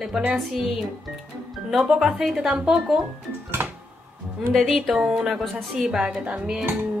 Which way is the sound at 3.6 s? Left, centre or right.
Right.